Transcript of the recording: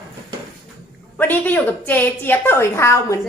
วันนี้ก็อยู่กับเจเจี๊ยบเถยเท้าเหมือน